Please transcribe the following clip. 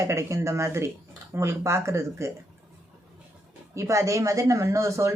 கிடைக்கும் இந்த மாதிரி உங்களுக்கு பார்க்குறதுக்கு. இப்போ அதே மாதிரி நம்ம இன்னொரு.